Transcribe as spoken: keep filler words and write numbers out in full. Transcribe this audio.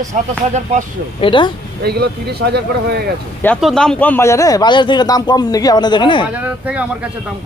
সাতাশ হাজার পাঁচশো। এটা? এইগুলো তিরিশ হাজার করে হয়ে গেছে। এত দাম কম বাজারে? বাজার থেকে দাম কম নাকি আপনাদের এখানে? বাজারের থেকে আমার কাছে দাম।